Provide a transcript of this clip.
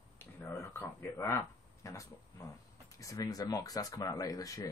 You know, I can't get that. And that's what, well, it's the things that because that's coming out later this year.